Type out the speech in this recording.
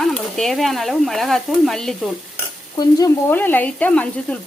நமக்கு தேவையான அளவு மிளகாத்தூள், மல்லித்தூள், கொஞ்சம் போல் லைட்டாக மஞ்சத்தூள்.